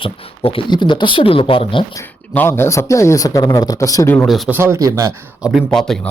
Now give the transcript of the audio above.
Okay, இப்போ இந்த test ஷெடியூலில் பாருங்கள். நாங்கள் சத்யா ஐஏஎஸ் அகாடமி நடத்துகிற டெஸ்ட் ஷெடியூலுடைய ஸ்பெஷாலிட்டி என்ன அப்படின்னு பார்த்தீங்கன்னா,